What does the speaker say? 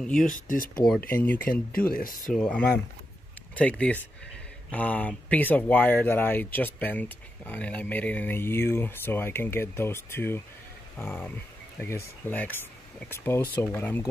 Use this board and you can do this. So I'm gonna take this piece of wire that I just bent and I made it in a U so I can get those two I guess legs exposed. So what I'm